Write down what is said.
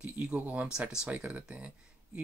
कि ईगो को हम सेटिस्फाई कर देते हैं।